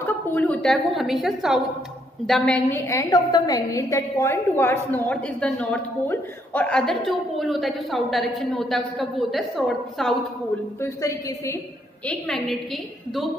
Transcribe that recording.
का पोल होता है वो हमेशा south, the magnet end of the magnet that point towards north is the north pole, और अदर जो पोल होता है जो साउथ डायरेक्शन में होता है उसका वो होता है साउथ पोल। तो इस तरीके से एक मैग्नेट के दो